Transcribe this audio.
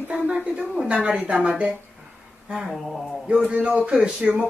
いたんだけども流れ弾で、夜の空襲も。